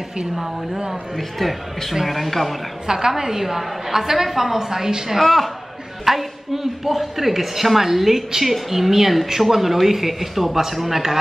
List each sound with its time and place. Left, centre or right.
1.1 s speech: centre
2.9 s a woman's voice: centre
5.2 s a man's voice: centre
6.0 s a woman's voice: centre
10.5 s a woman's voice: centre